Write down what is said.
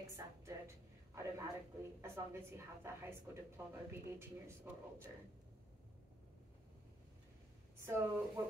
Accepted automatically as long as you have that high school diploma or be 18 years or older. So what